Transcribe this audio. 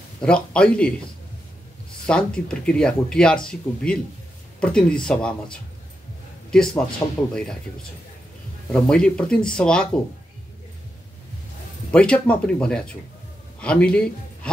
र अहिले शान्ति प्रक्रियाको टिआरसीको बिल प्रतिनिधि सभामा छ, त्यसमा छलफल भइराखेको छ। र मैले प्रतिनिधि सभाको बैठकमा पनि भनेको छु, हामीले।